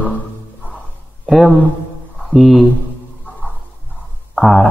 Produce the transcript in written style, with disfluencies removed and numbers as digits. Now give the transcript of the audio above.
M E R.